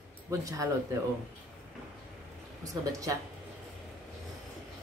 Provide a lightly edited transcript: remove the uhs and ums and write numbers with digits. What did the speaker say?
बहुत झाल होता है वो उसका बच्चा।